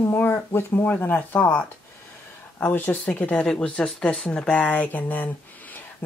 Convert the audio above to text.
More than I thought. I was just thinking that it was just this in the bag, and then